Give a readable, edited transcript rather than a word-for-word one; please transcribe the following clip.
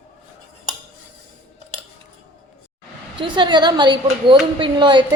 చూసారు కదా, మరి ఇప్పుడు గోధుమ పిండిలో అయితే